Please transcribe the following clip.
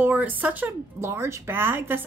For such a large bag, that's